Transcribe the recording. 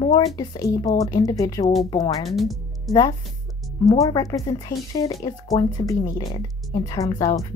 More disabled individual born, thus more representation is going to be needed in terms of